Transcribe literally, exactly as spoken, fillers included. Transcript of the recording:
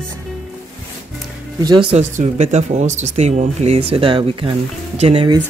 It's just us to better for us to stay in one place so that we can generate.